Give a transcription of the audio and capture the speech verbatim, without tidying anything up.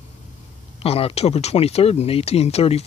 On October twenty-third in eighteen thirty-four,